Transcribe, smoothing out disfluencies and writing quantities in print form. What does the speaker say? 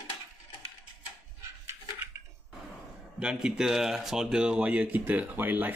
Dan kita solder wire kita, wire live.